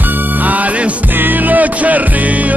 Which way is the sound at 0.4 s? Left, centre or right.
Right.